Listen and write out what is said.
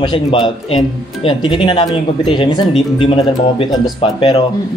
Siya in bulk and yun, tinitingnan namin yung computation. Minsan hindi mo na talaga compute on the spot, pero